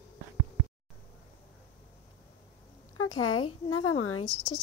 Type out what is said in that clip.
Okay, never mind.